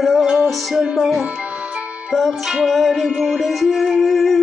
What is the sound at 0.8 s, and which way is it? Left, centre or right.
Speech, centre.